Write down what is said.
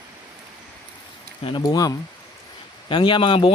Yan na bunga mo. Yang iya mga bunga.